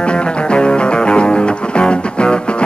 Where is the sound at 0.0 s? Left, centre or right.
Left.